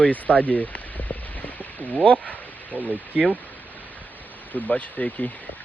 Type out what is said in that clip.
Стадії. О, полетів. Тут бачите, який.